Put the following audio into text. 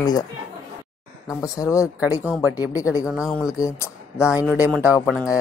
தான் நம்ம சர்வர் கிடைக்கும். பட் எப்படி கிடைக்கும்னா உங்களுக்கு தான் 500 டைமண்ட் டாப் பண்ணுங்கள்.